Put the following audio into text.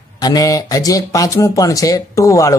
અને હજી એક પાંચમું પણ છે, ટુ વાળું.